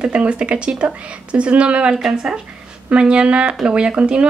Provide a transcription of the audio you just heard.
Tengo este cachito, entonces no me va a alcanzar. Mañana lo voy a continuar.